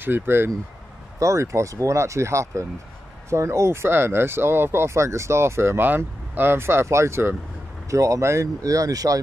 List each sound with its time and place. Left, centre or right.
0.0 s speech: right
1.2 s speech: right
7.9 s speech: right